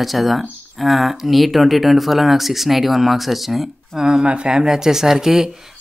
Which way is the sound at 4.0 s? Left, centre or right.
Centre.